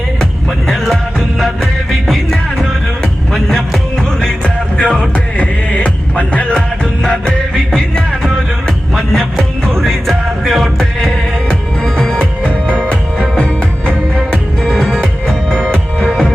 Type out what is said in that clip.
മഞ്ഞളാടുന്ന ദേവിക്ക് ഞാനൊരു മഞ്ഞപ്പൂങ്കുറി ചാർത്തിയോട്ടെ. മഞ്ഞളാടുന്ന ദേവിക്ക് ഞാനൊരു മഞ്ഞപ്പൂങ്കുറി ചാർത്തിയോട്ടെ.